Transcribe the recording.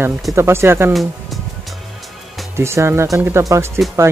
Kita pasti akan di sana kan, kita pasti